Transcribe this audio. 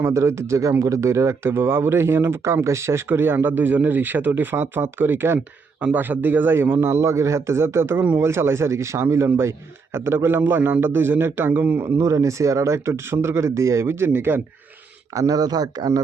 আমাদের ঐতিহ্যকে আম করে ধরে রাখতে হবে। বাবুরে হিয়ানে কাম কাজ শেষ করি আমরা দুইজনে রিক্সা তুটি ফাঁত ফাঁত করি কেন আন বাসার দিকে যাই এমন আর লগের হাতে যাতে তখন মোবাইল চালাইছে আর কি শামিলন ভাই। হাতে কইলাম লয় আন্ডা দুইজনে একটু আঙ্গুম নুরানি চেহারাটা একটু সুন্দর করে দিয়ে আই, বুঝছেন নি কেন? আনারা থাক। আনারা।